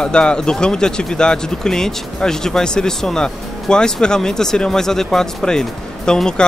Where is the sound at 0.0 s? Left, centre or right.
Centre.